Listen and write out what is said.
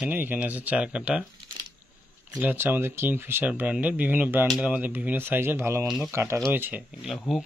এখানে আছে চার কাটা। এগুলো হচ্ছে আমাদের কিংফিশার ব্র্যান্ডের, বিভিন্ন ব্র্যান্ডের আমাদের বিভিন্ন সাইজের ভালো মন্দ কাটা রয়েছে। এগুলো হুক।